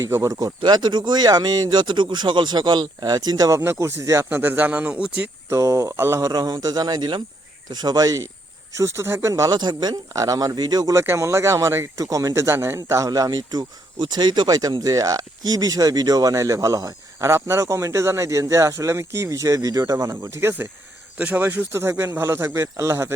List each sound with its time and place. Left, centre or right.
0.1 s speech: right
0.6 s speech: right
3.5 s speech: right
4.3 s speech: right
5.5 s speech: right
8.7 s speech: right
9.5 s speech: right
10.1 s speech: right
10.9 s speech: right
11.9 s speech: right
13.1 s speech: right
20.1 s speech: right